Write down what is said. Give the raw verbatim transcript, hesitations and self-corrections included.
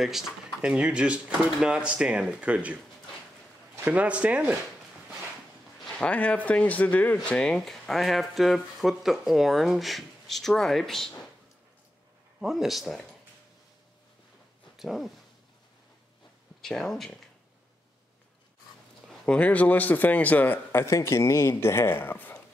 Fixed, and you just could not stand it, could you? Could not stand it. I have things to do, Tink. I have to put the orange stripes on this thing. Done. Challenging. Well, here's a list of things uh, I think you need to have.